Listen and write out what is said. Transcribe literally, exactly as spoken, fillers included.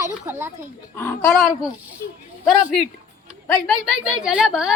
ખોલા થઈ ગયું. હા, કરો હરખું કરો ફીટ. બસ બસ બસ બસ, ચલે બસ.